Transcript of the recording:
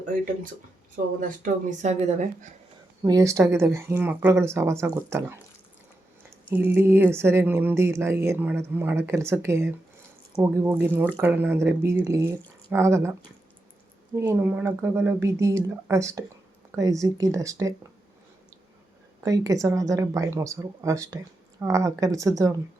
Items. So ಒಂದಷ್ಟು miss ಆಗಿದ್ದಾವೆ, waste ಆಗಿದ್ದಾವೆ. ಈ ಮಕ್ಳುಗಳ ಸಹವಾಸ ಗೊತ್ತಲ್ಲ. ಇಲ್ಲಿ ಸರಿಯಾಗಿ ನೆಮ್ಮದಿ ಇಲ್ಲ, ಏನು ಮಾಡೋದು? ಮಾಡೋ ಕೆಲಸಕ್ಕೆ ಹೋಗಿ ಹೋಗಿ ನೋಡ್ಕೊಳ್ಳೋಣ ಅಂದರೆ ಬೀದಿಲಿ ಆಗಲ್ಲ, ಏನು ಮಾಡೋಕ್ಕಾಗಲ್ಲ, ವಿಧಿ ಇಲ್ಲ ಅಷ್ಟೆ. ಕೈ ಸಿಕ್ಕಿದ್ದಷ್ಟೇ, ಕೈ ಕೆಸರಾದರೆ ಬಾಯಿ ಮೊಸರು ಅಷ್ಟೇ. ಆ ಕೆಲಸದ.